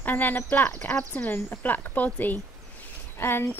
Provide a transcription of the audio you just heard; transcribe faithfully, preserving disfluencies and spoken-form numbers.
and then a black abdomen, a black body. And